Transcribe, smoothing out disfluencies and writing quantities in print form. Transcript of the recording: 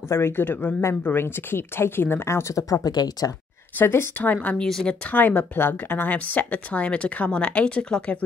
Very good at remembering to keep taking them out of the propagator. So this time I'm using a timer plug, and I have set the timer to come on at 8 o'clock every